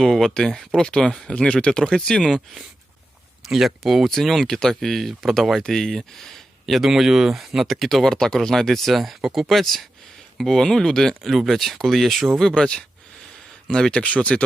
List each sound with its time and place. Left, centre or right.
0.0 s speech: centre
2.2 s speech: centre
4.4 s speech: centre
12.4 s speech: centre
13.9 s speech: left